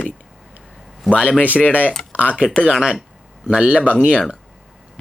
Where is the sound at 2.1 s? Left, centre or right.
Right.